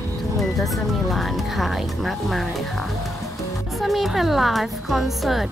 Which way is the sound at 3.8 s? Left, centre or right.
Centre.